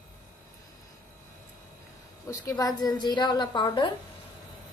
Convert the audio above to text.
उसके बाद जलजीरा वाला पाउडर।